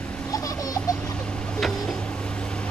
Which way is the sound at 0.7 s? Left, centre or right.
Left.